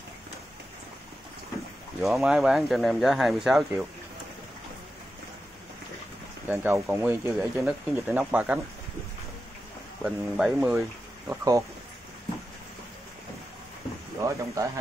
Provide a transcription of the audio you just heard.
Vỏ máy bán cho anh em giá 26 triệu. Đèn cầu còn nguyên chưa gãy chưa nứt, chiến dịch để nóc ba cánh. Bình 70 lắc khô. Vỏ trong tải.